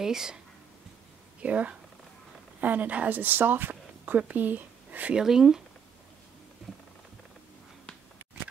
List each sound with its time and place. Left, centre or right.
0.0 s speech: centre
1.4 s speech: right
5.1 s speech: centre